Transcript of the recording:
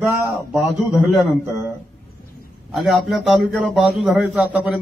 बाजू धरल्यानंतर आणि आपल्या तालुक्याला बाजू धरायचं आतापर्यंत.